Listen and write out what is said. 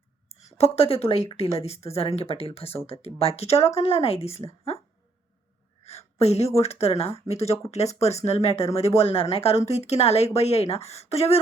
फक्त ते तुला एकटीला दिसतं, जरांगे पाटील फसवतात ते, बाकीच्या लोकांना नाही दिसलं. हां, पहिली गोष्ट तर ना, मी तुझ्या कुठल्याच पर्सनल मॅटरमध्ये बोलणार नाही, कारण तू इतकी नालायक बाई आहे ना, तुझ्या.